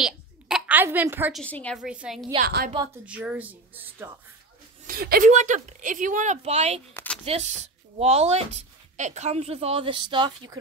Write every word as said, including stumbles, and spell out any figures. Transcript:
I've been purchasing everything. Yeah, I bought the jersey and stuff. If you want to, if you want to buy this wallet, it comes with all this stuff. You can.